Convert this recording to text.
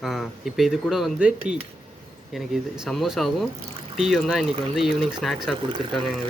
இப்போ இது கூட வந்து டீ. எனக்கு இது சமோசாவும் டீயும் தான் இன்றைக்கி வந்து ஈவினிங் ஸ்நாக்ஸாக கொடுத்துருக்காங்க எங்கள்.